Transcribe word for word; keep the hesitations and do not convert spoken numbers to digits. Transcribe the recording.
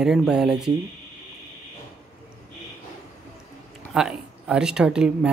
Marine biology, Aristotle.